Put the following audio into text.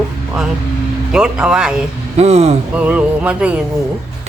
จดเอาไว้ เออ ก็รู้มาซื้อดู